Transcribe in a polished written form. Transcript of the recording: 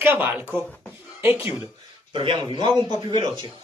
Cavalco e chiudo. Proviamo di nuovo un po' più veloce.